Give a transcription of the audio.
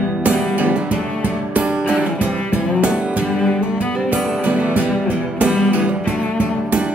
(no speech)